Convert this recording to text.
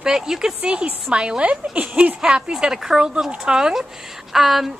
But you can see he's smiling. He's happy. He's got a curled little tongue.